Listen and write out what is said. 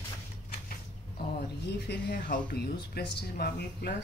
और ये फिर है how to use Prestige Marble Plus.